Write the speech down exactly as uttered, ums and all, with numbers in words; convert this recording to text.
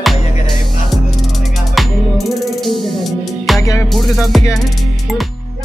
क्या क्या है फूड के साथ में, क्या है?